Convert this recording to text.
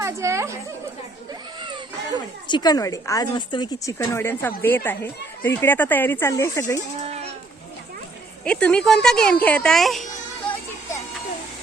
Chicken वडे. आज मस्तपैकी चिकन वड्यांचा बेत आहे. तर इकडे आता तयारी चालली आहे सगळी. ए, तुम्ही कोणता गेम खेळताय?